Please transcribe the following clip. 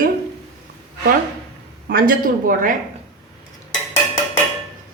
இப்போ மஞ்சத்தூள் போடுறேன்.